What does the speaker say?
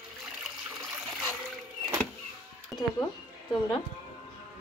থাকো তোমরা।